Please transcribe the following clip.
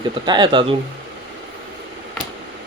आता काय आता अजून?